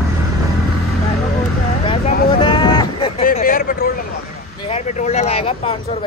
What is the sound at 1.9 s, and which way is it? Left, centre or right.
Vehicle, centre.